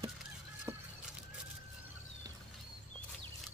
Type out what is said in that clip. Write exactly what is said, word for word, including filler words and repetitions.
(no speech)